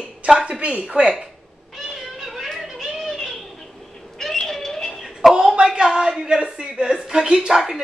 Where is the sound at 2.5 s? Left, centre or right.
Centre.